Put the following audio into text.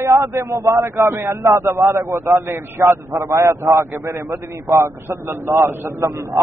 आयत मुबारका में अल्लाह तबारक व तआला ने इरशाद फरमाया था कि मेरे मदनी पाक सल्लल्लाहु अलैहि वसल्लम।